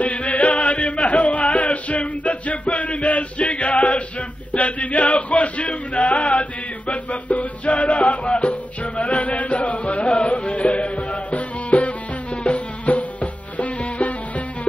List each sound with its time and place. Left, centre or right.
0.0 s music: left
4.5 s male singing: left
7.1 s music: left
10.0 s music: left
10.3 s music: left